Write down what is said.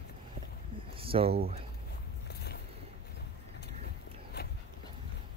So.